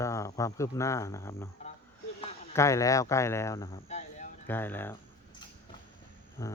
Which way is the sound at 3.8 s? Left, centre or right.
Left.